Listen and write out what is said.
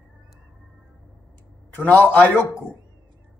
चुनाव आयोग को।